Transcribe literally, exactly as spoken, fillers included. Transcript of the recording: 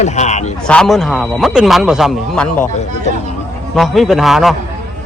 หานี่ สามหมื่นห้าบ่มันเป็นหมันบ่ซ้ำนี่หมันบ่ เออมันต้อง เนาะไม่มีปัญหาเนาะ